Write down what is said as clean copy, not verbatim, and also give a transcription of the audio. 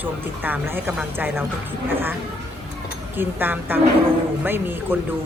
ชมติดตามและให้กำลังใจเราทุกคลิปนะคะ กินตามตังครูไม่มีคนดู